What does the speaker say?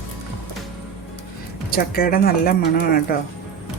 ചക്കയുടെ നല്ല മണമാണ് കേട്ടോ.